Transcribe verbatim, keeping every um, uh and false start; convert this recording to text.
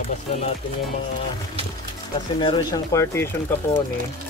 Labas na natin yung mga, kasi meron siyang partition, kaponi.